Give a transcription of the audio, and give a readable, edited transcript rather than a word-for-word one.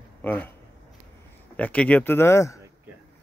Mana. Yakka kelibdi-da.